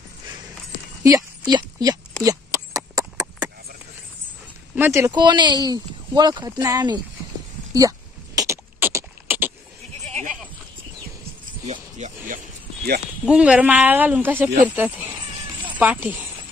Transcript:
या या या या. म्हणतील कोण आहे ही? ओळखत नाही आम्ही. या. या या या या. गुंगर माळा घालून कशा फिरतात पाठी.